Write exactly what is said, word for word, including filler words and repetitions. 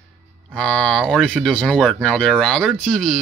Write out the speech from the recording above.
uh, or if it doesn't work. Now there are other T Vs.